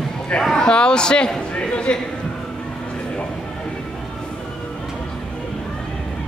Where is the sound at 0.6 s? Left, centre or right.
Left.